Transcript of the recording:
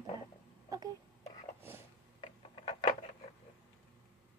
That. Okay.